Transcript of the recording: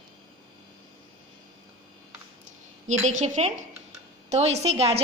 ये देखिए फ्रेंड, तो इसे गाजर।